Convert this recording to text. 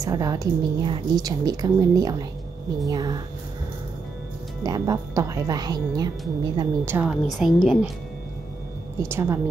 Sau đó thì mình đi chuẩn bị các nguyên liệu này. Mình đã bóc tỏi và hành nhá. Bây giờ mình cho vào mình xay nhuyễn này. Để cho vào mình.